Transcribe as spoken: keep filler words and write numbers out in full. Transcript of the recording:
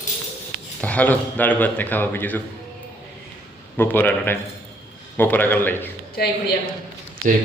તો હાલો, દાળ ભાત ને ખાવા બીજું શું? બપોરાનો ટાઈમ, બપોરા કરી લઈએ. જય ખોડિયાર. જય.